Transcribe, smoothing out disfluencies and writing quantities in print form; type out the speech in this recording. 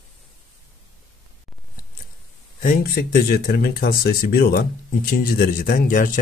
En yüksek derece terimin katsayısı 1 olan ikinci dereceden gerçek.